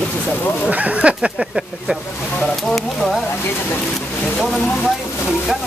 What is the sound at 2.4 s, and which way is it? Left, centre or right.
Speech, centre.